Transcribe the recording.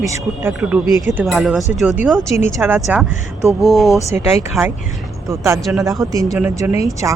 বিস্কুটটা একটু ডুবিয়ে খেতে ভালোবাসে, যদিও চিনি ছাড়া চা, তবুও সেটাই খায়। তো তার জন্য দেখো তিনজনের জন্যই চা।